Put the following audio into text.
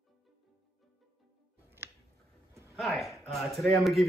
Hi, today I'm going to give